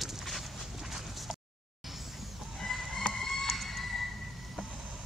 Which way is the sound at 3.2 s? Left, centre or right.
Centre.